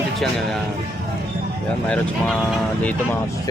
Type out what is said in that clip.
Channel. Yan. Yan, mayroon sa mga dito mga.